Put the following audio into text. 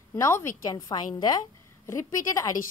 Now we can find the repeated addition.